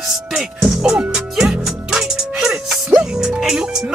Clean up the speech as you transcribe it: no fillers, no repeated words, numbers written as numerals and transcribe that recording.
Steak. Oh yeah, three-headed snake. And you know.